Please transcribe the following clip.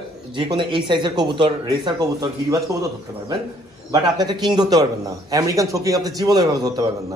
যে কোনো এই সাইজের কবুতর, রেসার কবুতর, গিরিবাজ কবুতর ধরতে পারবেন, বাট আপনি একটা কিং ধরতে পারবেন না। আমেরিকান শোকিং আপনি জীবনে এভাবে ধরতে পারবেন না।